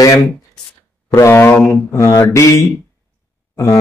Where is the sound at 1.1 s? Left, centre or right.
Left.